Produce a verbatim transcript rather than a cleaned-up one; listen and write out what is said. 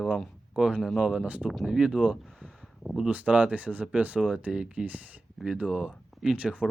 Вам кожне нове наступне відео. Буду старатися записувати якісь відео інших форматів.